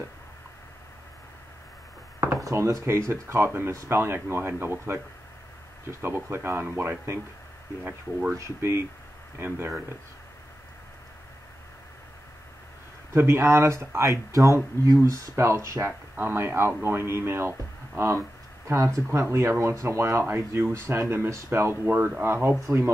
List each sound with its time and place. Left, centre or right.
2.1 s speech: right
13.1 s speech: right
16.2 s speech: right
19.3 s speech: right
20.2 s speech: right